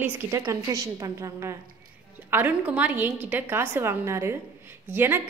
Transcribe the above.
போலீஸ்கிட்ட கன்ஃபெஷன் பண்ணுறாங்க. அருண்குமார் என்கிட்ட காசு வாங்கினாரு, எனக்கு.